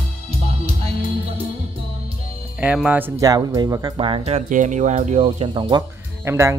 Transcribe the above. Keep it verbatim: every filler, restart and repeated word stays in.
Bạn anh vẫn còn đây. Em xin chào quý vị và các bạn, các anh chị em yêu audio trên toàn quốc. Em đang